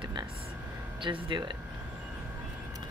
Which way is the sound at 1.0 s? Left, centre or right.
Right.